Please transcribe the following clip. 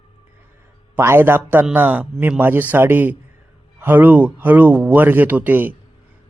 पाय दाबताना मी माझी साडी हळूहळू वर घेत होते.